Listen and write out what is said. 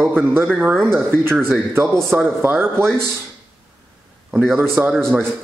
Open living room that features a double-sided fireplace. On the other side, there's a nice